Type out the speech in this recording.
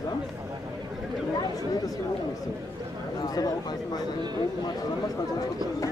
Dann funktioniert das hier oben nicht so. Du musst aber aufpassen, dass du den oben mal zusammen machst, weil sonst rutscht das.